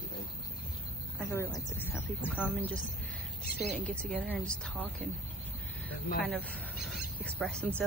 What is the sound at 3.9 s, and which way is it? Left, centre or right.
A woman's voice, centre.